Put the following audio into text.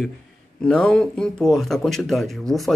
Não importa a quantidade. Eu vou fazer.